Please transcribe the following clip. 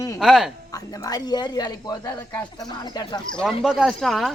அந்த மாதிரி ஏரி வேலைக்கு போகிறது அது கஷ்டமானு கேட்டான். ரொம்ப கஷ்டம்.